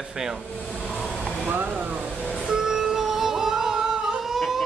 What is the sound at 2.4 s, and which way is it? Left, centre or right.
Music, centre.